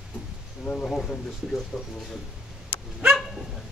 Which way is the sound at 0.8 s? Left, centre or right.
Centre.